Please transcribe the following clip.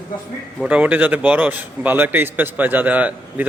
মোটামুটি যাতে বড় ভালো একটা স্পেস পায়, যাতে।